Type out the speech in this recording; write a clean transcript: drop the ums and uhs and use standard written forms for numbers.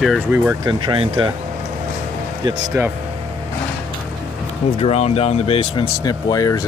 We worked on trying to get stuff moved around down in the basement, snip wires.